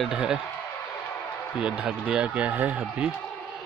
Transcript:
है, ये ढक दिया गया है अभी।